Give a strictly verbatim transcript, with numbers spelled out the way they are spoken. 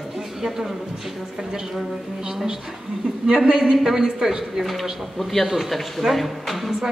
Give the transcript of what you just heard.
Я тоже, вот, кстати, вас поддерживаю в этом. Я считаю, что ни одна из них того не стоит, чтобы я в нее вошла. Вот я тоже так же говорю. Да? Мы с вами.